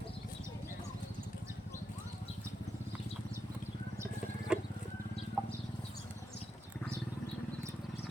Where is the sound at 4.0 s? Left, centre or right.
Centre.